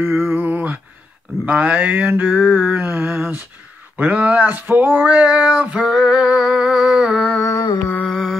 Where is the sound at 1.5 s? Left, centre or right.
Right.